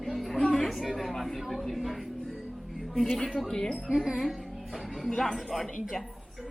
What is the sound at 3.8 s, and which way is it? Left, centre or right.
Speech, centre.